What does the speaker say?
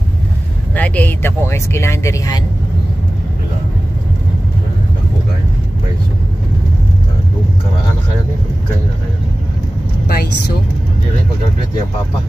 Na di ay dako nga eskwelahan dirihan. Pila. Dako kay Baiso. Karaan na kayo ni, dugay na kayo. Baiso. Dire pag-graduate niyang papa.